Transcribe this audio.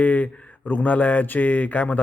रुग्णालयाचे काय म्हणतात.